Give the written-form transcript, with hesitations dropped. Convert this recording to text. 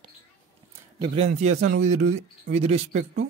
Differentiation with respect to।